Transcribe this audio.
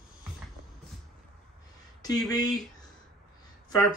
TV, fireplace.